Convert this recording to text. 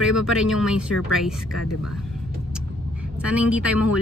Pero iba pa rin yung may surprise ka, diba? Sana hindi tayo mahuli.